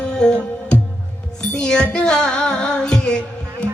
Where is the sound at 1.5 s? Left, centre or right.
Centre.